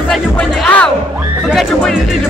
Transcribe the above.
When you're out. Forget you when you need.